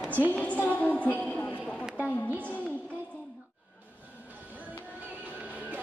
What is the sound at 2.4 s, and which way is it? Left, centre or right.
Music, left.